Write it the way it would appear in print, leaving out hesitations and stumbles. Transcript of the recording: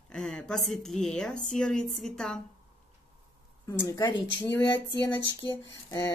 Посветлее серые цвета, коричневые оттеночки.